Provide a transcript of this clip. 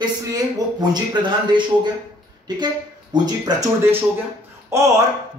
इसलिए वो पूंजी प्रधान देश हो गया, ठीक है, पूंजी प्रचुर देश हो गया। और